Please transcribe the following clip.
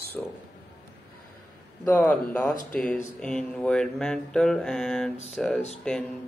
So the last is environmental and sustainability.